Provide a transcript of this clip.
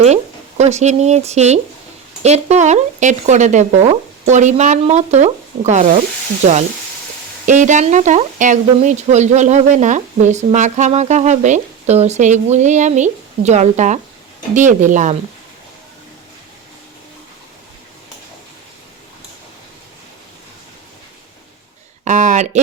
কষিয়ে নিয়েছি। এরপর এড করে দেব পরিমাণ মতো গরম জল। এই রান্নাটা একদমই ঝোল ঝোল হবে না, বেশ মাখা মাখা হবে, তো সেই বুঝেই আমি জলটা দিয়ে দিলাম। আর।